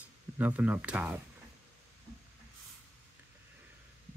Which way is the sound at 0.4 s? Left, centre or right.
Centre.